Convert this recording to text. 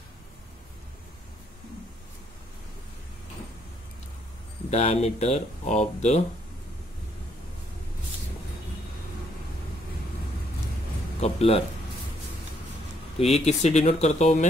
Diameter of the coupler. तो ये किससे डिनोट करता हूं मैं?